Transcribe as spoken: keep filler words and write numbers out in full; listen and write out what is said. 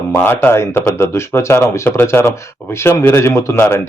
మాట, ఇంత పెద్ద దుష్ప్రచారం, విష ప్రచారం, విషం విరజిమ్ముతున్నారంటే.